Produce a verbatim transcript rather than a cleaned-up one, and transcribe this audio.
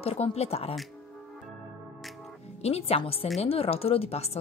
Per completare. Iniziamo stendendo il rotolo di pasta.